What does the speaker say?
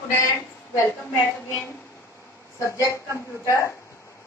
Students, welcome back again. Subject computer.